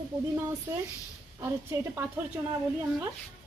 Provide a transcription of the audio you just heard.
পুদিনা আছে, আর হচ্ছে এটা পাথর চোনা বলি আমরা।